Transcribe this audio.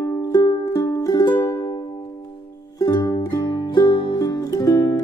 (no speech)